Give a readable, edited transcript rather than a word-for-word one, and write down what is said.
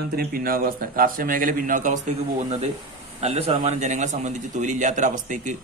പിന്നോക്കാവസ്ഥ, കാർഷിക മേഖല പിന്നോക്കാവസ്ഥയ്ക്ക് പോകുന്നത് നല്ലൊരു ശതമാനം ജനങ്ങളെ സംബന്ധിച്ച് തൊഴിലില്ലാത്തൊരവസ്ഥയ്ക്ക്.